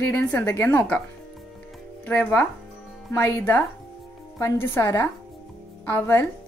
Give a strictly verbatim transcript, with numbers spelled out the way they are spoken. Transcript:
Ingredients എന്തൊക്കെയാണെന്ന് നോക്കാം. റവ, മൈദ, പഞ്ചസാര, അവൽ.